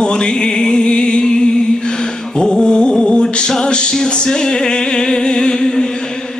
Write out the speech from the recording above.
U čašice.